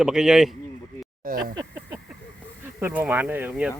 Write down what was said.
บักใหญ่ เพิ่นประมาณนี้เมีย